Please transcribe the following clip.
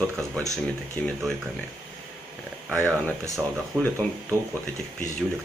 С большими такими дойками. А я написал, да хули там толку от этих пиздюлек.